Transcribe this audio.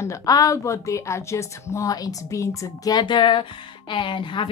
All, but they are just more into being together and having.